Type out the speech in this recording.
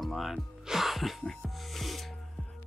Line.